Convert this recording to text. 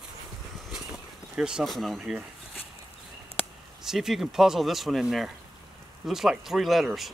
Here's something on here. See if you can puzzle this one in there. It looks like 3 letters.